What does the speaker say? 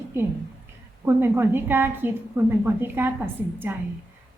เก่ง คุณเป็นคนที่กล้าคิด คุณเป็นคนที่กล้าตัดสินใจ